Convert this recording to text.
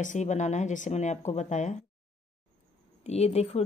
ऐसे ही बनाना है जैसे मैंने आपको बताया। ये देखो।